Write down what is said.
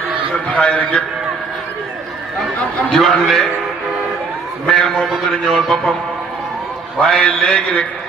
Di sant xaayira gépp, di wax ne maire moo bëgg na ñëwal boppam, waaye léegi rek.